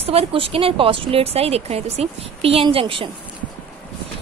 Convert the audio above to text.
اس توں بعد کچھ کہ نا پوسٹولیٹس آ، ہی دیکھنے تسیں۔ PN junction.